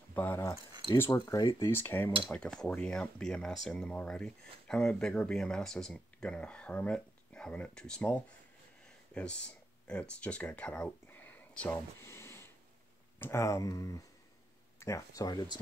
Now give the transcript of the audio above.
But these work great. These came with like a 40 amp BMS in them already. Having a bigger BMS isn't going to harm it. Having it too small is, it's just going to cut out. So yeah, so I did some